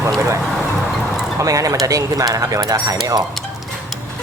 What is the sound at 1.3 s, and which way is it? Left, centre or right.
Speech, right.